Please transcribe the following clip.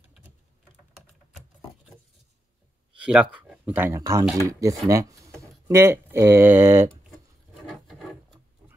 開くみたいな感じですね。で、